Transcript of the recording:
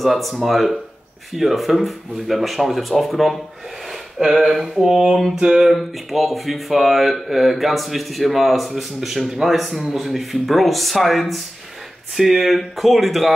Satz mal 4 oder 5, muss ich gleich mal schauen, ich habe es aufgenommen. Ich brauche auf jeden Fall, ganz wichtig immer, das wissen bestimmt die meisten, muss ich nicht viel Bro Science zählen, Kohlenhydrate.